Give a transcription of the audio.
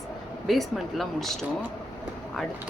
பேஸ்மெண்ட்லாம் முடிச்சிட்டோம். அடுத்து.